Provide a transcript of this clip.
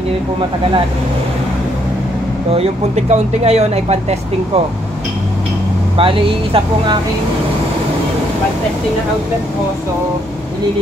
Hindi rin po matagalan. So yung punting kaunting ayon ay pan-testing ko. Bali, iisa po ang aking pan-testing ng outlet ko. So,